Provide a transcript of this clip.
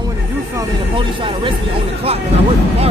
I went to do something and the police tried to arrest me on the clock because I work for.